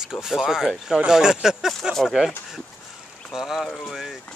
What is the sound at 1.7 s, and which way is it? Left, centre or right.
Speech, centre.